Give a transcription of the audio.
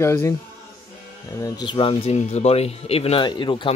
Goes in and then just runs into the body, even though it'll come.